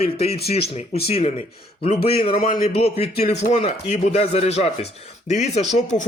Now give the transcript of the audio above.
Type-C-шний, усилений. В будь-який нормальний блок від телефона і буде заряджатись. Дивіться, що по